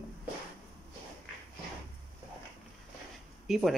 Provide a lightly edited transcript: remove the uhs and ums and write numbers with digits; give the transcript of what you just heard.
Y por